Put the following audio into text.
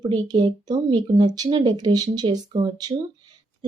ఇప్పుడు ఈ కేక్తో మీకు నచ్చిన డెకరేషన్ చేసుకోవచ్చు.